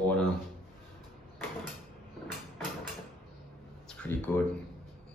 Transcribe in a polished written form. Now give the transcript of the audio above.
Water. It's pretty good.